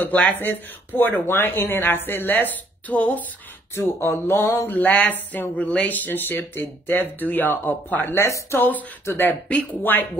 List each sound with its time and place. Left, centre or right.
0.3 s speech: left
3.7 s a sound: left
4.6 s speech: left